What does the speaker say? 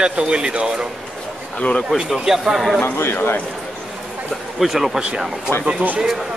Quelli d'oro. Allora questo Rimango io, dai. Poi ce lo passiamo. Quando tu.